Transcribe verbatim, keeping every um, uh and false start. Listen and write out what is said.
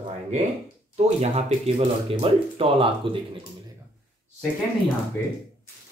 करवाएंगे तो यहाँ पे केवल और केवल टॉल आपको देखने को मिलेगा। सेकेंड यहाँ पे।